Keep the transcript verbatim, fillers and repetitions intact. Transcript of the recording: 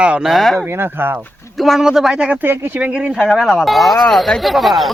না। না খাও। তোমার মতো ভাই থাকার থেকে কৃষি ব্যাংকের ঋণ থাকা মেলা ভালো। হ্যাঁ, তাই তো বাবা।